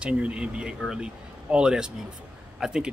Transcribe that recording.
Tenure in the NBA early, all of that's beautiful. I think it